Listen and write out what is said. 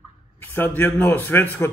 Sad jedno svetsko